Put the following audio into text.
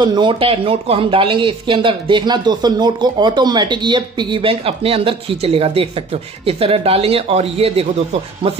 Note है, note को हम डालेंगे इसके अंदर। देखना दोस्तों नोट को ऑटोमेटिक ये पिगी बैंक अपने अंदर खींच लेगा, देख सकते हो। इस तरह डालेंगे और ये देखो दोस्तों।